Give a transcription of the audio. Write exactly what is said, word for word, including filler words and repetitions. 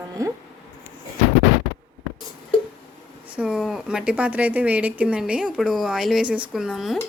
So మట్టి పాత్ర అయితే వేడెక్కిందండి. ఇప్పుడు ఆయిల్ వేసేసుకుందాము.